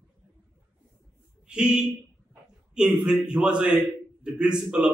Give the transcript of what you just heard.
He was the principal of